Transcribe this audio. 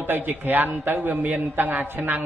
ទៅជាក្រានទៅ វាមានទាំងអាឆ្នាំង។